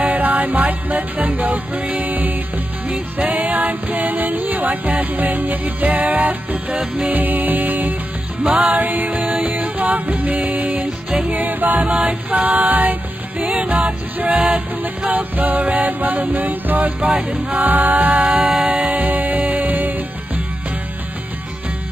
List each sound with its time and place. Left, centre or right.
0.0 s music: right
17.0 s music: right
17.6 s music: right
18.2 s music: right